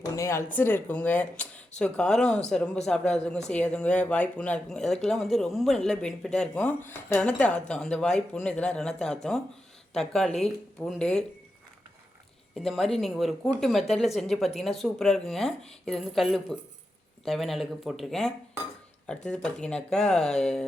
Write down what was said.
புண்ணு, அல்சர் இருக்கவங்க, ஸோ காரம் ரொம்ப சாப்பிடாதவங்க, செய்யாதவங்க, வாய் புண்ணாக இருக்கவங்க, அதுக்கெல்லாம் வந்து ரொம்ப நல்ல பெனிஃபிட்டாக இருக்கும். ரணத்தை ஆற்றும் அந்த வாய் புண்ணு, இதெல்லாம் ரணத்தை ஆற்றும். தக்காளி, பூண்டு, இந்த மாதிரி நீங்கள் ஒரு கூட்டு மெத்தடில் செஞ்சு பார்த்தீங்கன்னா சூப்பராக இருக்குங்க. இது வந்து கல்லுப்பு தேவையான அளவுக்கு போட்டிருக்கேன். அடுத்தது பார்த்தீங்கன்னாக்கா.